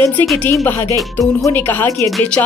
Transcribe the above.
MC की team वहां गई तो उन्होंने कहा कि अगले 4